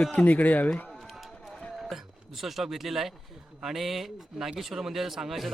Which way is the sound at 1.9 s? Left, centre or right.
Centre.